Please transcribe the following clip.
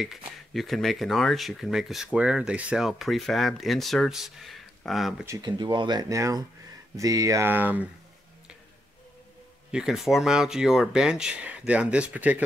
You can make an arch, you can make a square. They sell prefabbed inserts, but you can do all that now. You can form out your bench. On this particular